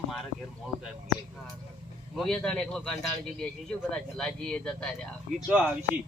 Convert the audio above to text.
મારા ઘેર મોડું થાય, હું મુએ તને એકલો કંટાળી બેસી છું, બધા જલાજી એ જતા રહ્યા. ઈ તો આવશી.